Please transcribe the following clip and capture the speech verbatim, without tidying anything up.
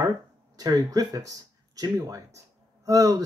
Terry Griffiths, Jimmy White. Oh, the